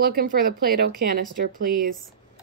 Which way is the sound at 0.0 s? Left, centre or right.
Right.